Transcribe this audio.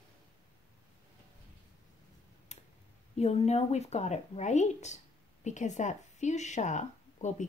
You'll know we've got it right because that fuchsia will be